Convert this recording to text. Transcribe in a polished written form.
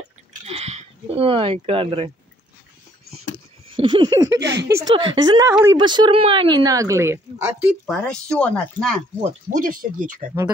Ой, кадры. И что, наглые басурмане наглые. А ты поросенок, на, вот, будешь сердечко? Ну,